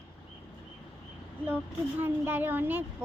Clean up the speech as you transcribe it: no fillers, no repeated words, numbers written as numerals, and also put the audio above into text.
লক্ষ্মী ভাণ্ডারে অনেক।